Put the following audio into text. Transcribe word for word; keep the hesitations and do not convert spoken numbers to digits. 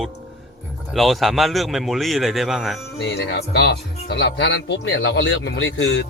เราสามารถเลือก memory อะไรได้บ้างฮะ นี่นะครับ ก็สำหรับถ้านั้นปุ๊บเนี่ยเราก็เลือก memory คือ